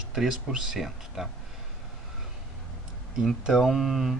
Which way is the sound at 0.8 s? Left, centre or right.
Centre.